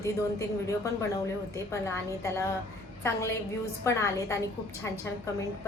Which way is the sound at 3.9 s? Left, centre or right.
Centre.